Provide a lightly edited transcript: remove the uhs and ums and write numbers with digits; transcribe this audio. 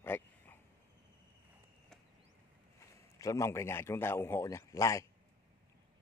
Đấy. Rất mong cả nhà chúng ta ủng hộ nha, like.